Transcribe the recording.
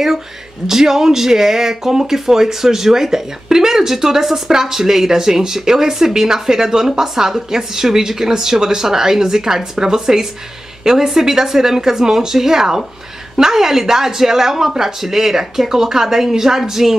De onde é, como que foi que surgiu a ideia. Primeiro de tudo, essas prateleiras, gente, eu recebi na feira do ano passado. Quem assistiu o vídeo, quem não assistiu, eu vou deixar aí nos cards pra vocês. Eu recebi da Cerâmicas Monte Real. Na realidade, ela é uma prateleira que é colocada em jardim,